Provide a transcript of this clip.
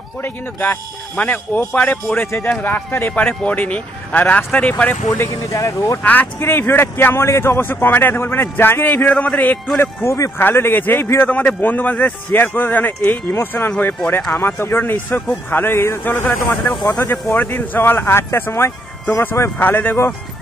করে কিন্তু গাছ মানে ওপারে পড়েছে, যা রাস্তার এপারে পড়েনি। আর রাস্তার এপারে পড়লে কিন্তু যারা রোড। আজকের এই ভিডিওটা কেমন লেগেছে অবশ্যই কমেন্টে বলবেন। জানি এই ভিডিও তোমাদের একটু হলে খুবই ভালো লেগেছে। এই ভিডিও তোমাদের বন্ধু বান্ধবদের শেয়ার করে জানো এই ইমোশনাল হয়ে পড়ে। আমার তো ভিডিওটা নিশ্চয়ই খুব ভালো লেগেছে। চলো তাহলে তোমার সাথে কথা হচ্ছে পরের দিন সকাল 8টার সময়। তোমরা সবাই ভালো দেখো।